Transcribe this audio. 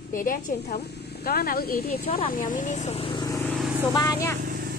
Để đen truyền thống. Các bác nào ưng ý thì chốt là mèo mini số 3 nhá.